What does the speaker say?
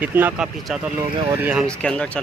इतना काफ़ी ज़्यादा लोग हैं। और ये हम इसके अंदर चल।